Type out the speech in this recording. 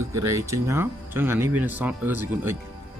ការ៉េចេញមកអញ្ចឹងអានេះវានៅសល់ e ស្វ័យគុណ x។